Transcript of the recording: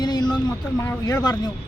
ಇನ್ನೊಂದು ಮತ್ತೊಂದು ಹೇಳ್ಬಾರ್ದು ನೀವು.